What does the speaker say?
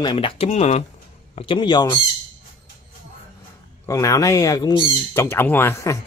Này mình đặt chúm mà, đặt chúm vô nè. Con nào nấy cũng trọng trọng không à.